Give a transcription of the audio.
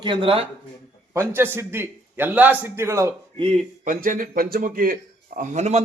ಕೇಂದ್ರ ಪಂಚಸಿದ್ಧಿ, ಎಲ್ಲಾ ಸಿದ್ಧಿಗಳು ಈ ಪಂಚಮುಖಿ ಹನುಮಂತ.